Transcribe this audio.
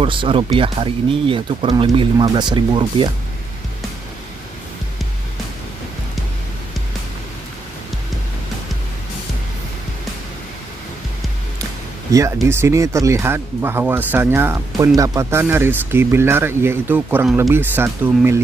Kurs rupiah hari ini yaitu kurang lebih 15.000 rupiah. Ya, di sini terlihat bahwasanya pendapatan Rizky Billar yaitu kurang lebih 1